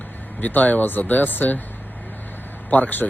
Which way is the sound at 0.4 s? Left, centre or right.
Left.